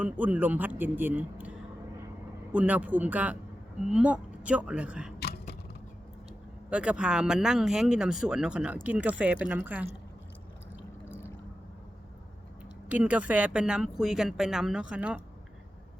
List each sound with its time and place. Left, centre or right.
0.0 s speech: centre
5.2 s a sound: left
6.7 s speech: centre
12.9 s speech: centre